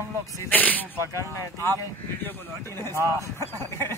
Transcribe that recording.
हम लोग सीधे ही मुँह पकड़ ले, ठीक है। वीडियो को लौटी नहीं। हाँ।